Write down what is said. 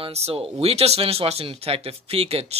So we just finished watching Detective Pikachu.